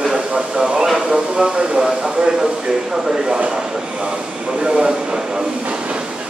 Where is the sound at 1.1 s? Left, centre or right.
Right.